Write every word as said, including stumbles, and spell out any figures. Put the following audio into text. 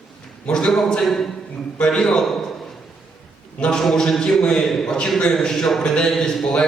Можливо, в цей період в нашому житті ми очікуємо, що прийде якесь полегшення.